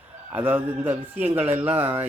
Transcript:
அதாவது இந்த விஷயங்கள் எல்லாம்.